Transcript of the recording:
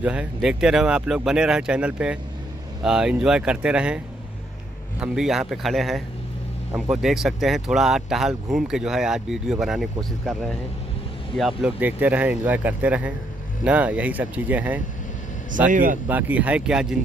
जो है देखते रहो आप लोग, बने रहें चैनल पे, एंजॉय करते रहें। हम भी यहाँ पे खड़े हैं, हमको देख सकते हैं। थोड़ा आज टहल घूम के जो है आज वीडियो बनाने की कोशिश कर रहे हैं कि आप लोग देखते रहें, एंजॉय करते रहें ना। यही सब चीज़ें हैं। बाकी है क्या।